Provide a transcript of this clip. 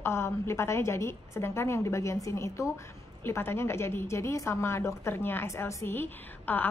lipatannya jadi, sedangkan yang di bagian sini itu lipatannya nggak jadi. Jadi sama dokternya SLC,